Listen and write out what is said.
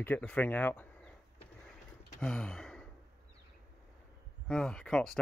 Get the thing out. Oh, I can't stand.